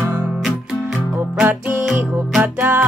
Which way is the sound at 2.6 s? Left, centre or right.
Right.